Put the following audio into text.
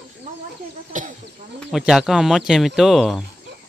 Ua cas koj ho mob ceg me tub?